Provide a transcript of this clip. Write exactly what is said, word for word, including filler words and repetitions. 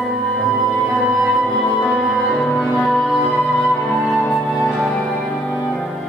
(no speech)